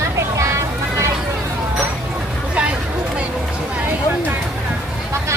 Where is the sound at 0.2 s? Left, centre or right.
Right.